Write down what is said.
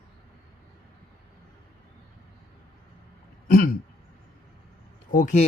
โอเค